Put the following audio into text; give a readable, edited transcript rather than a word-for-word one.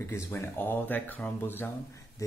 Because when all that crumbles down,